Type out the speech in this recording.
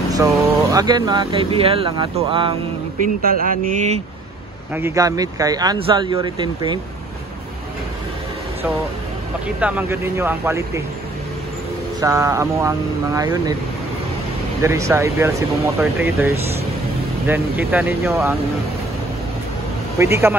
So again mga KBL, ang ato ang pintal ani nga gigamit kay Anzal Urethane Paint. So makita man gud ninyo ang quality sa amo ang mga unit diri sa ABL Cebu Motor Traders. Then kita ninyo ang pwede ka.